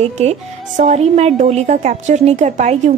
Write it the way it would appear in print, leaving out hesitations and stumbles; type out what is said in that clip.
के। सॉरी मैं डोली का कैप्चर नहीं कर पाई क्योंकि।